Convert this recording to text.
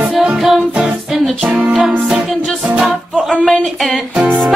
Self come first and the truth comes second. Just stop for a minute and smile.